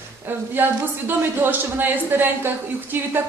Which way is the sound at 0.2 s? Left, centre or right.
Right.